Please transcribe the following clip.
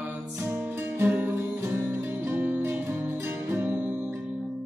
(no speech)